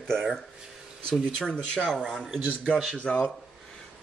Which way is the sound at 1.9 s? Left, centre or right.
Centre.